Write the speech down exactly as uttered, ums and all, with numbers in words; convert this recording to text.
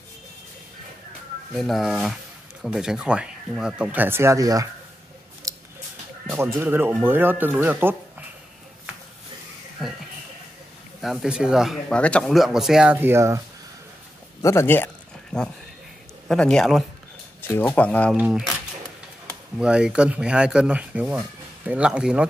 Nên là không thể tránh khỏi. Nhưng mà tổng thể xe thì nó còn giữ được cái độ mới đó tương đối là tốt. Đấy. tê xê giê. Và cái trọng lượng của xe thì rất là nhẹ. Đó. Rất là nhẹ luôn. Chỉ có khoảng um, mười cân, mười hai cân thôi. Nếu mà cái nặng thì nó